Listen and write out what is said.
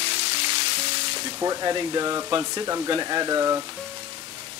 Before adding the pancit, I'm gonna add a